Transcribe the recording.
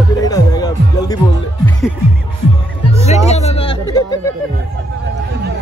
आ जाएगा, जल्दी बोल ले।